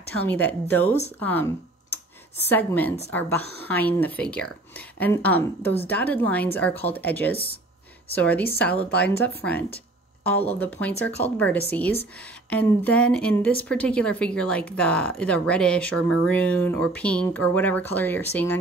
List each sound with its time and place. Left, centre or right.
0.3 s speech: centre
1.2 s tick-tock: centre
2.5 s a woman's voice: centre
10.6 s a woman's voice: centre